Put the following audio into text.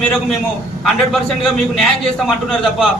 మేరకు మేము 100%గా మీకు న్యాయం చేస్తాం అంటున్నారు తప్ప.